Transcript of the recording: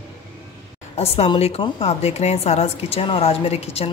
अस्सलाम वालेकुम, आप देख रहे हैं साराज़ किचन और आज मेरे किचन।